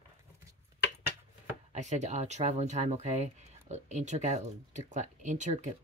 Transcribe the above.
I said traveling time, okay?